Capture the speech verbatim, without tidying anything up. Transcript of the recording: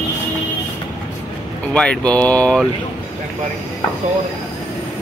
White ball.